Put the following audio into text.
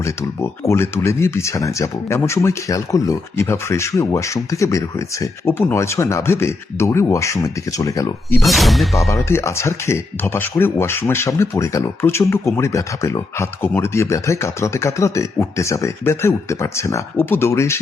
কোলে তুলবো, কোলে তুলে নিয়ে বিছানায় যাব। এমন সময় খেয়াল করলো ইভা ফ্রেশ হয়ে ওয়াশরুম থেকে বের হয়েছে। অপু নয় ছয় না ভেবে দৌড়ে ওয়াশরুমের দিকে চলে গেল। ইভার সামনে পা বাড়াতেই আছাড় খেয়ে ধপাস করে ওয়াশরুমের সামনে পড়ে গেল। প্রচন্ড কোমরে ব্যথা পেল। হাত কোমরে দিয়ে ব্যথায় কাতরাতে কাতরাতে উঠতে যাবে, ব্যথায় উঠতে পারছে না। অপু দৌড়ে এসে